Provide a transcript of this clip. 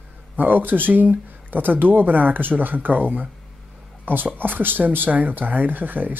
Maar ook te zien dat er doorbraken zullen gaan komen als we afgestemd zijn op de Heilige Geest.